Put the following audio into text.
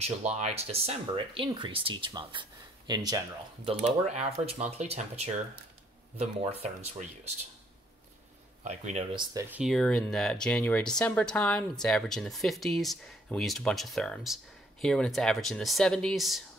July to December, it increased each month in general. The lower average monthly temperature, the more therms were used. Like we noticed that here in the January-December time, it's average in the 50s, and we used a bunch of therms. Here, when it's average in the 70s,